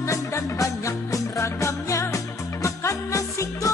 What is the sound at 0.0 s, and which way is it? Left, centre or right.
Music, left.